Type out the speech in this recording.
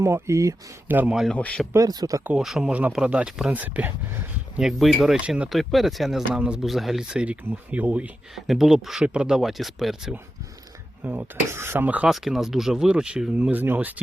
І нормального ще перцю такого, що можна продати, в принципі. Якби, до речі, не той перець, я не знав, у нас би взагалі цей рік його і не було б що й продавати із перців. От. Саме Хаски нас дуже виручив, ми з нього стільки.